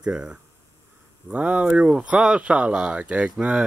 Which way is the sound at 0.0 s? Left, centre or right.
Centre.